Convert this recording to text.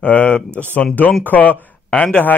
Soondonka and the